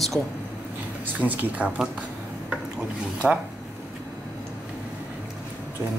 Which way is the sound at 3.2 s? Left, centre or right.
Centre.